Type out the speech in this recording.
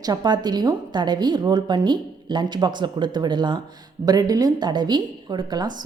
சப்பாத்திலையும் தடவி ரோல் பண்ணி லஞ்ச் பாக்ஸில் கொடுத்து விடலாம். ப்ரெட்லேயும் தடவி கொடுக்கலாம்.